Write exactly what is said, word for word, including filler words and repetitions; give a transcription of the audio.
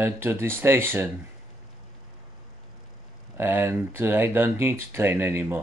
To the station, and I don't need train anymore.